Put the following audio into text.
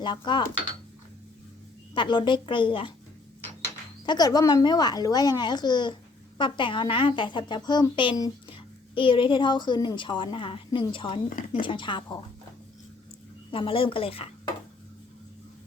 แล้วก็ ตัดรสด้วยเกลือ ถ้าเกิดว่ามันไม่หวานหรือว่ายังไงก็คือ ปรับแต่งเอานะ แต่จะเพิ่มเป็น erythritol คือ 1 ช้อนนะคะ 1 ช้อน 1 ช้อนชาพอ เรามาเริ่มกันเลยค่ะ